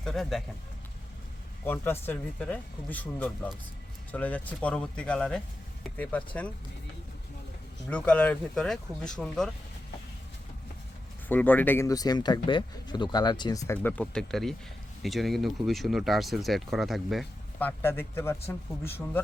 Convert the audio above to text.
ভিতরে দেখেন, কন্ট্রাস্টের ভিতরে খুবই সুন্দর ব্লাউজ। চলে যাচ্ছি পরবর্তী কালারে। দেখতেই পাচ্ছেন ব্লু কালারের ভিতরে খুবই সুন্দর। ফুল বডিটা কিন্তু সেম থাকবে, শুধু কালার চেঞ্জ থাকবে প্রত্যেকটারই। নিচে কিন্তু খুবই সুন্দর টার্সেল সেট করা থাকবে। পাটটা দেখতে পাচ্ছেন খুবই সুন্দর।